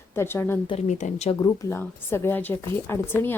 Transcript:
त्याच्यानंतर मी त्यांच्या ग्रुपला सगळ्या ज्या काही अडचणी.